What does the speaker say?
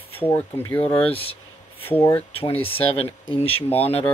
Four computers, four 27-inch monitors.